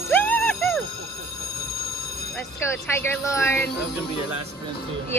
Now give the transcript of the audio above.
Woo! Let's go, Tiger Lord. That was gonna be your last spin too.